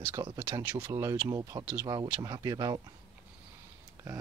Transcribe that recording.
It's got the potential for loads more pods as well, which I'm happy about.